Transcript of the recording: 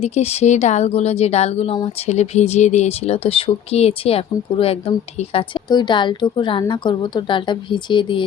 এদিকে সেই ডালগুলো, যে ডালগুলো আমার ছেলে ভিজিয়ে দিয়েছিল, তো শুকিয়েছি, এখন পুরো একদম ঠিক আছে। তো ওই ডালটুকু রান্না করব। তো ডালটা ভিজিয়ে দিয়ে।